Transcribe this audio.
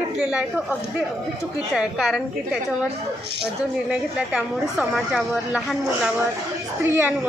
घेतलेला आहे तो अगदी अगदी चुकीचा आहे, कारण की त्याच्यावर जो निर्णय घेतला त्यामुळे समाजावर, लहान मुलावर, स्त्रियांवर.